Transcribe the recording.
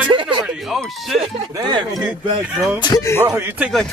You're in already. Oh shit! Damn, you back, bro. Bro, you take like.